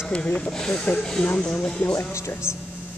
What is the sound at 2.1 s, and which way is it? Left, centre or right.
Speech, left.